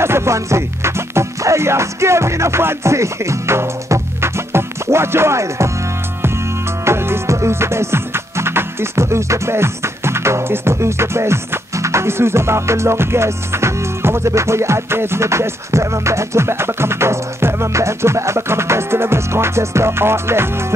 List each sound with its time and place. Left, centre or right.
0.0 s music: right
6.8 s music: right